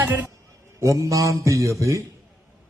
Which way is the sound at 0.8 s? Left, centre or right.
Right.